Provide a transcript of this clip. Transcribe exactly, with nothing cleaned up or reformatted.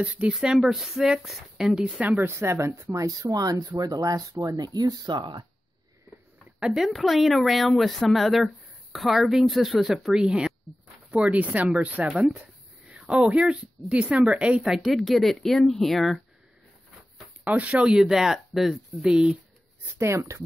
It's December sixth and December seventh. My swans were the last one that you saw. I've been playing around with some other carvings. This was a freehand for December seventh. Oh, here's December eighth. I did get it in here. I'll show you that, the, the stamped